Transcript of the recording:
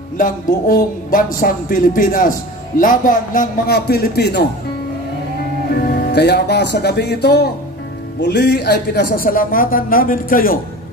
Ng buong bansang Pilipinas, laban ng mga Pilipino. Kaya Ama, sa gabi ito, muli ay pinasasalamatan namin kayo.